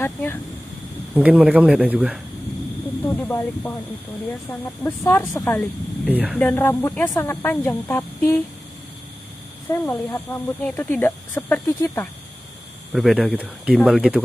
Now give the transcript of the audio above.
Mungkin mereka melihatnya juga. Itu di balik pohon itu dia sangat besar sekali. Iya. Dan rambutnya sangat panjang, tapi saya melihat rambutnya itu tidak seperti kita. Berbeda gitu, gimbal gitu.